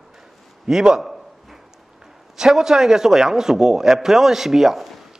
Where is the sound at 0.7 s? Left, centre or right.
Centre.